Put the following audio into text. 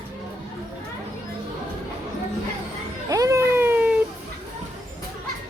Evet.